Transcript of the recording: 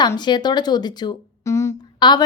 സംശയത്തോടെ ചോദിച്ചു. അവൾ.